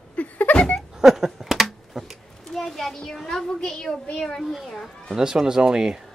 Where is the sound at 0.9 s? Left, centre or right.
Centre.